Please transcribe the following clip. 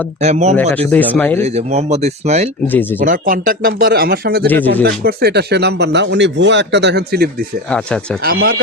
হ্যাঁ, মোহাম্মদ শুধু ইসমাইল। এই যে মোহাম্মদ ইসমাইল। জি জি জি। ওনার কন্টাক্ট নাম্বার আমার সঙ্গে যেটা কন্টাক্ট করছে এটা সে নাম্বার না, উনি ভুয়া একটা দেখেন স্লিপ দিছে। আচ্ছা আচ্ছা। আমার।